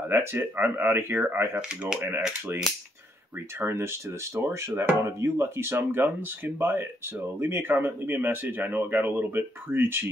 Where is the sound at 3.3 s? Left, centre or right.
Right.